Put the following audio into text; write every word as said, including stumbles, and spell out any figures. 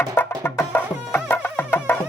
(no speech)